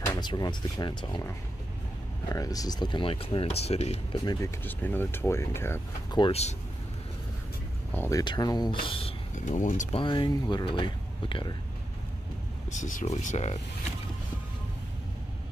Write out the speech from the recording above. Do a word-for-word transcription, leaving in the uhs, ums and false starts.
Promise we're going to the clearance aisle now. Alright, this is looking like Clearance City, but maybe it could just be another toy in cap. Of course, all the Eternals that no one's buying, literally. Look at her. This is really sad.